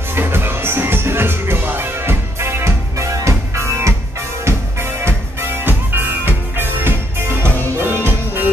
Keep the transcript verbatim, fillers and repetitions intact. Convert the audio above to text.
Pra vocês, grande Vilmar.